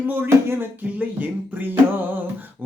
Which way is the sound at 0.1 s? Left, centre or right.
Right.